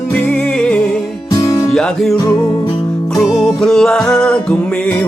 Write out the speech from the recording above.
นี้ อยากให้รู้ครูพละก็มี